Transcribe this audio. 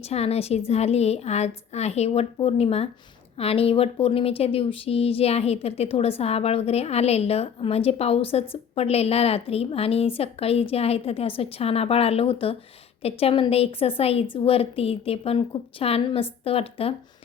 छान अशी झाली आहे. आज आहे वटपौर्णिमा आणि वटपौर्णिमेच्या दिवशी जे आहे तर ते थोडंसं आभाळ वगैरे आलेलं, म्हणजे पाऊसच पडलेला रात्री आणि सकाळी जे आहे तर ते असं छान आभाळ आलं होतं. त्याच्यामध्ये एक्सरसाइज वरती ते पण खूप छान मस्त वाटतं.